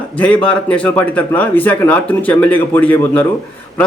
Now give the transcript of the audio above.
జై Bharat national party తరఫున Visakha north నుంచి ఎమ్మెల్యేగా పోటీ చేయబోతున్నారు.